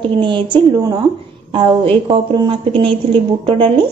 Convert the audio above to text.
ଟିକେ ନେଇଯାଇଛି ଲୁଣ। ଆଉ ଏଇ କପ୍ରୁ ମାପିକି ନେଇଥିଲି ବୁଟ ଡାଲି।